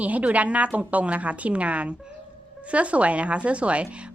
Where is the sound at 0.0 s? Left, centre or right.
Right.